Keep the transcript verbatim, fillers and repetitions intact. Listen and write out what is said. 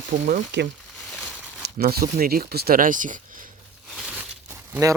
Помилки. Наступний рік постараюсь їх не.